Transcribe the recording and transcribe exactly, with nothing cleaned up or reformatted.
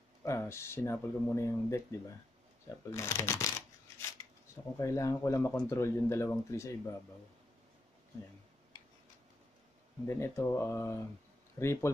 Ah, sinapol ko muna yung deck, di ba? Shuffle natin. So, kung kailangan ko lang makontrol yung dalawang tree sa ibabaw. Ayan. And then ito, uh, ripple.